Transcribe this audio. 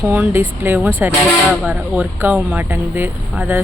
Phone டிஸ்பிளேவும் சரியாக work ஆக மாட்டேங்குது. அதை.